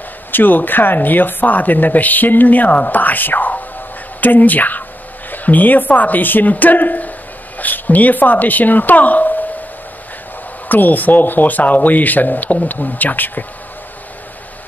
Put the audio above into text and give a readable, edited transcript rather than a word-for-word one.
就看你发的那个心量大小，真假。你发的心真，你发的心大，诸佛菩萨威神统统加持给你。